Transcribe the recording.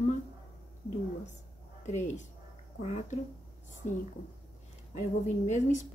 Uma, duas, três, quatro, cinco. Aí, eu vou vir no mesmo